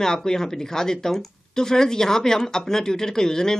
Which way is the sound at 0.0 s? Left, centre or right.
Centre.